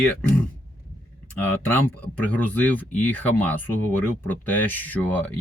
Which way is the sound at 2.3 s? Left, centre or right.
Centre.